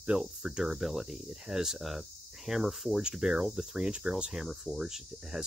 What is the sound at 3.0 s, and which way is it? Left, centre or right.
Speech, centre.